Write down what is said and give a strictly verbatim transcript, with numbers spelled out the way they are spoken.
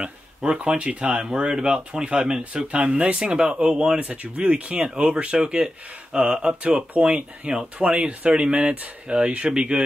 We're quenchy time. We're at about twenty-five minute soak time. The nice thing about oh one is that you really can't over soak it. Uh, up to a point, you know, twenty to thirty minutes, uh, you should be good.